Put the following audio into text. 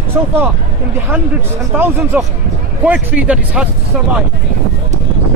So far in the hundreds and thousands of poetry that has survived.